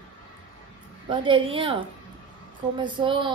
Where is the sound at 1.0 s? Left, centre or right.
Centre.